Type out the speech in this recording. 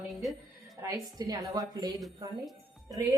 Morning rice తినే అలవాటు లేదు, కానీ.